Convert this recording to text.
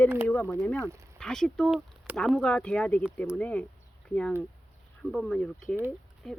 되는 이유가 뭐냐면 다시 또 나무가 돼야 되기 때문에 그냥 한 번만 이렇게.